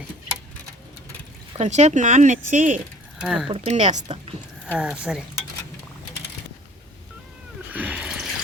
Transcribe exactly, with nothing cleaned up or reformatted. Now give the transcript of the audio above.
కొంచెంసేపు నాననిచ్చి అప్పుడు పిండి వేస్తా. సరే.